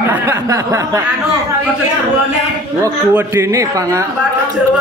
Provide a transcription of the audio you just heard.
Anu, Wah, gedene banget.